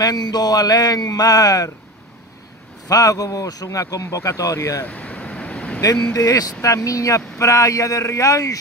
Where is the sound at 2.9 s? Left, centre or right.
Left.